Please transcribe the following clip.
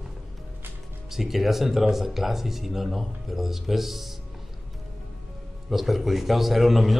Si querías entrabas a clase y si no, no. Pero después los perjudicados era uno mismo.